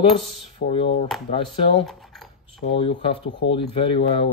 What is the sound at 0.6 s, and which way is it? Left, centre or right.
Speech, centre.